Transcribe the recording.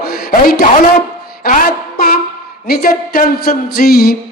এইটা হলো এক মা নিজের টেনশন জি।